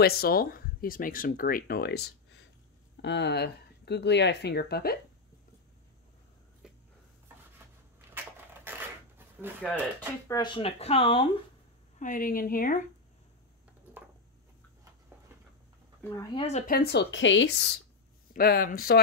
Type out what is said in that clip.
Whistle. These make some great noise. Googly eye finger puppet. We've got a toothbrush and a comb hiding in here. He has a pencil case. So